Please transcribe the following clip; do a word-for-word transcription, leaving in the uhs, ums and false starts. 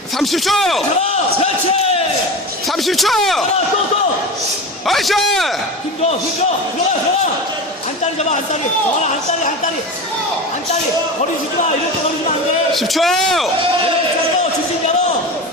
삼십 초! 잡아! 그렇지! 삼십 초! 잡아! 또, 또! 아이씨! 힘 줘, 힘 줘! 들어가, 들어가! 안다리 잡아, 안다리. 정환아, 안다리, 안다리. 안다리. 거리 주지 마. 이럴 때 거리 주면 안 돼. 십 초! 잡아, 중심 잡아.